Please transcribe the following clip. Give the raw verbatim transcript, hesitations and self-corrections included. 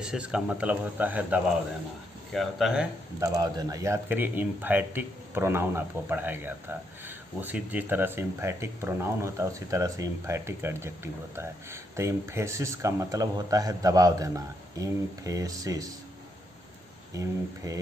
का मतलब होता है दबाव देना। क्या होता है? दबाव देना। याद करिए, इम्फेटिक प्रोनाउन आपको पढ़ाया गया था, उसी जिस तरह से इम्फेटिक प्रोनाउन होता है उसी तरह से इम्फेटिक एडजेक्टिव होता है। तो इम्फेसिस का मतलब होता है दबाव देना। इम्फेसिस, इम्फे।